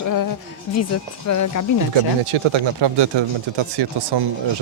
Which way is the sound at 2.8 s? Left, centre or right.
Right.